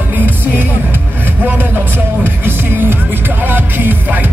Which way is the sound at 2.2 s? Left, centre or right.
Right.